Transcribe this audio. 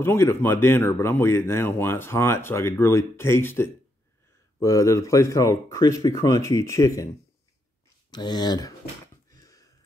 Was gonna get it for my dinner, but I'm gonna eat it now while it's hot so I could really taste it. But there's a place called Krispy Krunchy Chicken, and